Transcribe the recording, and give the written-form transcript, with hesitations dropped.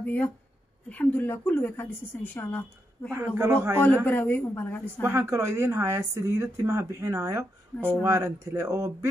Iyo alxamdulilah, kulli way kaa dhisaysaa insha Allah. Waxa la Waxaan kaloo hubo oo la baraaweyey unbaa lagaa dhisaya. Waxaan kaloo idiin hayaa saliido timaha bixinayo oo warranty leh oo.